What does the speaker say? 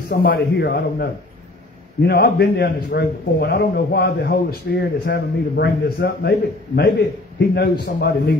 Somebody here, I don't know. You know, I've been down this road before, and I don't know why the Holy Spirit is having me to bring this up. Maybe he knows somebody needs.